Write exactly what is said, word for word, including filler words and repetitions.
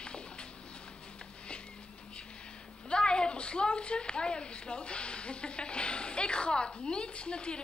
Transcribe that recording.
Wij hebben besloten. Wij hebben besloten. Ik ga niet naar.